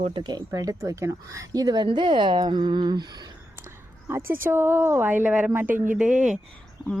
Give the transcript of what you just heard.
போட்டிருக்கேன். இப்போ எடுத்து வைக்கணும். இது வந்து அச்சச்சோ வாயில் வர மாட்டேங்குதே.